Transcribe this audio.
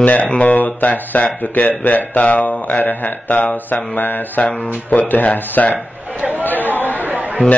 នមោតស្សៈភគវតោអរហតោសម្មាសម្ពុទ្ធស្សៈ។ ន